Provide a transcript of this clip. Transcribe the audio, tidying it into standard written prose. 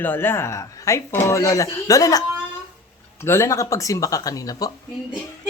Lola. Hi po, Lola. Lola, nakapagsimba ka kanina po? Hindi.